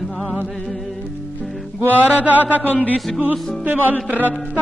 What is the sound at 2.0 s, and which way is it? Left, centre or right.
Music, right.